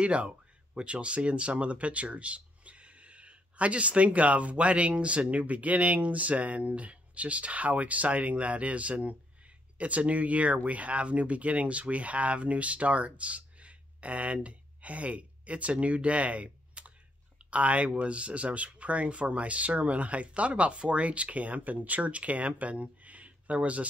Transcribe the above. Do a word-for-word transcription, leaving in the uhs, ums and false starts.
Which you'll see in some of the pictures. I just think of weddings and new beginnings and just how exciting that is. And it's a new year. We have new beginnings. We have new starts. And hey, it's a new day. I was, as I was preparing for my sermon, I thought about four H camp and church camp, and there was a